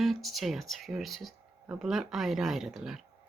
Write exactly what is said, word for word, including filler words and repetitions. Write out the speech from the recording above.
Çiçək açıb görürsünüz. Və bunlar ayrı-ayrıdırlar.